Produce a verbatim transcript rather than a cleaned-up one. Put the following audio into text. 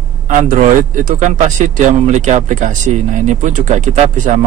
Android itu kan pasti dia memiliki aplikasi. Nah, ini pun juga kita bisa.